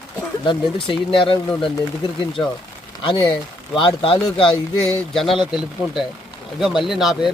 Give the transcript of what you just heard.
నన్ను ఎందుకు చెయ్యని నేరం నువ్వు నన్ను ఎందుకు ఇరికించావు అని వాడి తాలూకా ఇది జనాలు తెలుపుకుంటే ఇక మళ్ళీ నా పేరు.